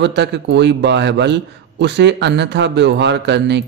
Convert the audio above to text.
तक कोई बाह्य बल उसे अन्यथा व्यवहार करने।